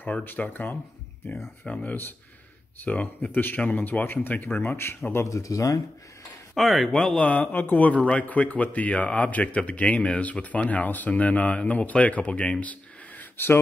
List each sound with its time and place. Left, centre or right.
0.0 s speech: left
1.6 s speech: left
4.6 s speech: left
5.2 s speech: left
6.5 s speech: centre
7.2 s speech: left